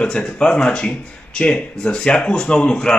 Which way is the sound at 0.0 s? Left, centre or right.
Left.